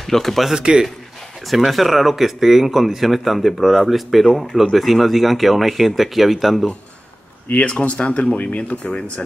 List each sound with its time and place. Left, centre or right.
0.0 s speech: centre
0.6 s a man's voice: right
1.5 s speech: centre
7.4 s speech: left
7.7 s speech: left